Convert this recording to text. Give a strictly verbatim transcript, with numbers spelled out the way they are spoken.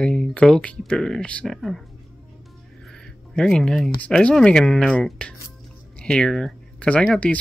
The goalkeepers now. Very nice. I just want to make a note here, because I got these.